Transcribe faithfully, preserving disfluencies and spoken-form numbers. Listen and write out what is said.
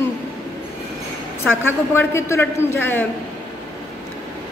शाखा को पकड़ के तो लट।